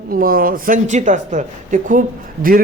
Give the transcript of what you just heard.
संचित असतं ते खूप दीर्घ.